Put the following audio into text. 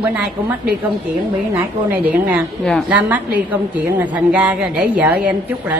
Bữa nay cô mất đi công chuyện, bị nãy cô này điện nè. Dạ. Là mất đi công chuyện là thành ra để vợ em chút là.